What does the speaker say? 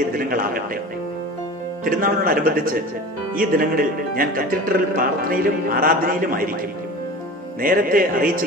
ദിനങ്ങളാകട്ടെ. തിരുനാളിനോടനുബന്ധിച്ച് ഈ ദിനങ്ങളിൽ ഞാൻ കത്തീഡ്രൽ പ്രാർത്ഥനയിലും ആരാധനയിലുമായിരിക്കും. നേരത്തെ അറിയിച്ച.